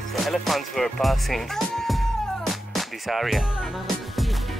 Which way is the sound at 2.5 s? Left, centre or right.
Centre.